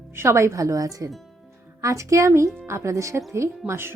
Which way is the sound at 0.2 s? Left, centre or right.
Right.